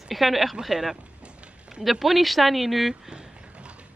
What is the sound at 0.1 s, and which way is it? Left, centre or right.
Speech, centre.